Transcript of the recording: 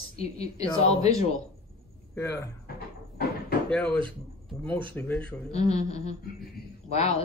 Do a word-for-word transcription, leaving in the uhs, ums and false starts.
You, you, it's all visual. Yeah. Yeah, it was mostly visual. Yeah. Mm-hmm, mm-hmm. Wow.